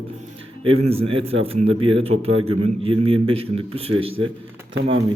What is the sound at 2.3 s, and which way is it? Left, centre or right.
Speech, right.